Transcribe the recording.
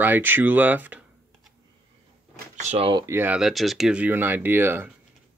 Raichu left. So yeah, that just gives you an idea.